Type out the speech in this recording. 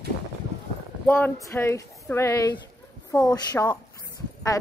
1, 2, 3, 4 shops.